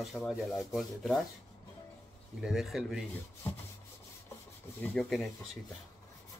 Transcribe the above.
No se vaya el alcohol detrás y le deje el brillo que necesita.